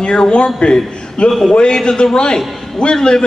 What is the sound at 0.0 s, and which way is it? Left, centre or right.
Speech, left.